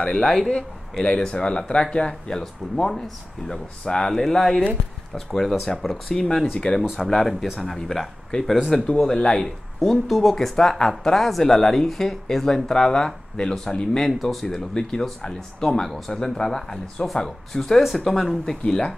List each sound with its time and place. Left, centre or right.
0.0 s speech: centre
8.3 s speech: centre
9.4 s speech: centre
18.6 s speech: left